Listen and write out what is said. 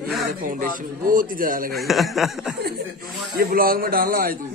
Foundation बहुत ही ज्यादा लगाई है। ये ब्लॉग में डालना आज तू।